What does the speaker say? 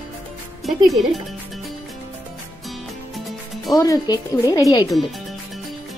Decorate ചെയ്തെടുക്കാം. Oreo cake ഇവിടെ ready ആയിട്ടുണ്ട്.